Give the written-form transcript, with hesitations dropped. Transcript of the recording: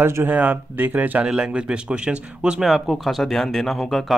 जो है आप देख रहे हैं Chinese language based questions, उसमें आपको खासा ध्यान देना होगा।